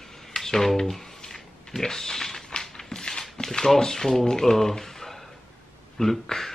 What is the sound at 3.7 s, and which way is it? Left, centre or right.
Speech, centre.